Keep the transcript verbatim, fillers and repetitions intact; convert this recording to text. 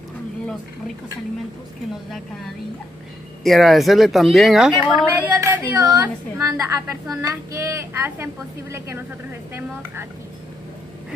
Los ricos alimentos que nos da cada día. Y agradecerle también a... Que por medio de Dios manda a personas que hacen posible que nosotros estemos aquí.